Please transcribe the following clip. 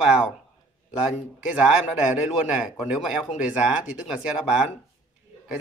Vào là cái giá em đã để đây luôn này, còn nếu mà em không để giá thì tức là xe đã bán. Cái.